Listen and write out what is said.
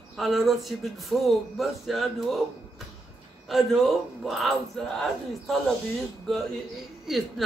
على راسي من فوق، بس أنا أم عاوزة أنا طلبي يبقى.